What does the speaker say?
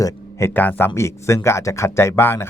ดเหตุการณ์ซ้ำอีก ซึ่งก็อาจจะขัดใจบ้างนะ